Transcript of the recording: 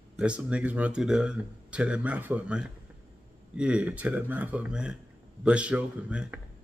Let some niggas run through there and tear that mouth up, man. Yeah, tear that mouth up, man. Bust you open, man.